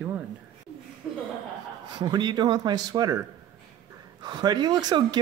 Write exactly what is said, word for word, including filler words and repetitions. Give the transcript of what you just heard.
Doing? What are you doing with my sweater? Why do you look so guilty?